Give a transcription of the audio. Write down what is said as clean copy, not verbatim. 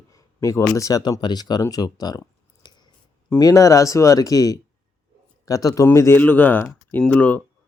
మీకు 100% పరిష్కారం చూపుతారు. మీనా రాశి వారికి గత 9 ఏళ్ళుగా ఇందులో.